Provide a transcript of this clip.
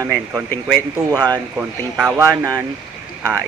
Namin, konting kwentuhan, konting tawanan.